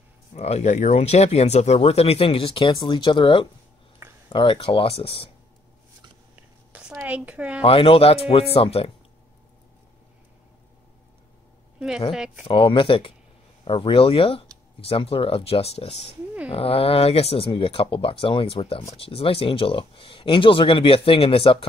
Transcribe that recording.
Well, you got your own champion, so if they're worth anything, you just cancel each other out. All right, Colossus. Plaguecrafter. I know that's worth something. Mythic. Okay. Oh, Mythic. Aurelia, Exemplar of Justice. I guess it's maybe a couple bucks. I don't think it's worth that much. It's a nice angel, though. Angels are going to be a thing in this upcoming.